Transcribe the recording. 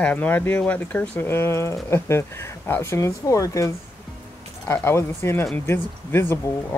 Have no idea what the cursor option is for, because I wasn't seeing nothing visible.